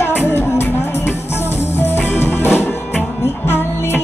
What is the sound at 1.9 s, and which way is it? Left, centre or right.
Music, left.